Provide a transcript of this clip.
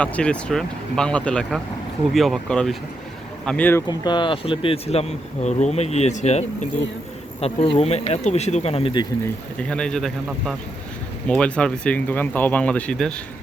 Kacchi restaurant, বাংলাতে লেখা, খুবই অবাক করা বিষয়। আমি এরকমটা আসলে পেয়েছিলাম রোমে গিয়েছি আর, কিন্তু তারপর রোমে এত বেশি দোকান আমি দেখিনি। এখানে এই যে দেখেন আপনার মোবাইল সার্ভিসিং দোকান, তাও বাংলাদেশিদের।